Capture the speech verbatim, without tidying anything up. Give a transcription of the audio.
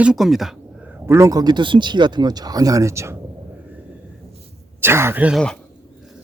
해줄 겁니다. 물론 거기도 순치기 같은 건 전혀 안 했죠. 자, 그래서.